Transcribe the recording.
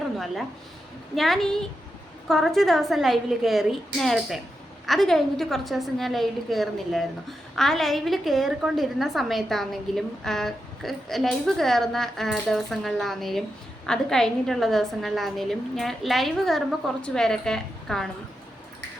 ഒന്നുമല്ല, ഞാൻ ഈ കുറച്ച് ദിവസം ലൈവിൽ കയറി നേരത്തെ, അത് കഴിഞ്ഞിട്ട് കുറച്ച് ദിവസം ഞാൻ ലൈവിൽ കയറുന്നില്ലായിരുന്നു. ആ ലൈവിൽ കയറിക്കൊണ്ടിരുന്ന സമയത്താണെങ്കിലും ലൈവ് കയറുന്ന ദിവസങ്ങളിലാണെങ്കിലും അത് കഴിഞ്ഞിട്ടുള്ള ദിവസങ്ങളിലാണെങ്കിലും ഞാൻ ലൈവ് കയറുമ്പോൾ കുറച്ച് പേരൊക്കെ കാണും.